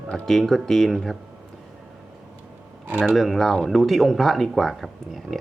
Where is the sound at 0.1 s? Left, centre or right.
Centre.